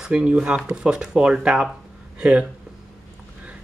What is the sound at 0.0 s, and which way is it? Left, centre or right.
Speech, centre.